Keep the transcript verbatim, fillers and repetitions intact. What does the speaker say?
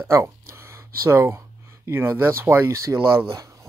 Oh, so, you know, that's why you see a lot of the